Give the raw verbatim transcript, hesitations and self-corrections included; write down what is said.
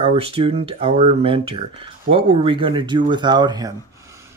Our student, our mentor. What were we going to do without him?